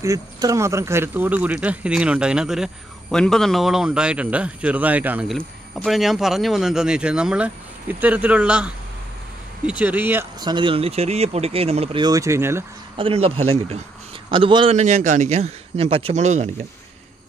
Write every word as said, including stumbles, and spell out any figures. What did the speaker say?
ഇത് ഇത്രമാത്രം കരുത്തോട് കൂടിയിട്ട് ഇതിങ്ങനെ ഉണ്ടായി. അതിനകത്തൊരു ഒൻപതെണ്ണോളം ഉണ്ടായിട്ടുണ്ട് ചെറുതായിട്ടാണെങ്കിലും. അപ്പോൾ ഞാൻ പറഞ്ഞു വന്നത് എന്താണെന്ന് വെച്ചാൽ, നമ്മൾ ഇത്തരത്തിലുള്ള ഈ ചെറിയ സംഗതികളുണ്ട്, ചെറിയ പൊടിക്കൈ നമ്മൾ പ്രയോഗിച്ചു കഴിഞ്ഞാൽ അതിനുള്ള ഫലം കിട്ടും. അതുപോലെ തന്നെ ഞാൻ കാണിക്കാം, ഞാൻ പച്ചമുളക് കാണിക്കാം.